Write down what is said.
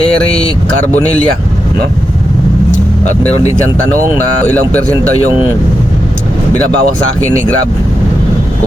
Terry Carbonilla, no? At meron din siyang tanong na ilang percent daw yung binabawas sa akin ni Grab.